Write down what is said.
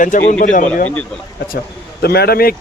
त्यांच्याकडून पण जाणून घेऊया. हिंदीत बोला. अच्छा, तर मॅडम, ये.